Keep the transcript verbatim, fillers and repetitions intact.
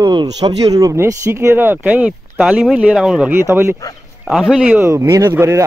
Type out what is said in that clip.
सब्जीहरू रोप्ने सिकेर कहीँ तालिमै लिएर आउनुभयो कि तपाईँले आफैले यो मेहनत गरेर?